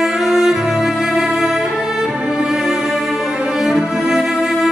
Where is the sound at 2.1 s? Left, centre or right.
Centre.